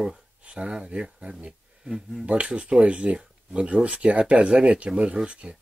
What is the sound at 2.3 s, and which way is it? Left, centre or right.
Speech, right.